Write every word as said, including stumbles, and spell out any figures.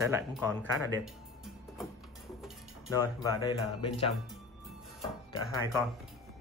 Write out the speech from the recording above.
Lại cũng còn khá là đẹp. Rồi, và đây là bên trong cả hai con.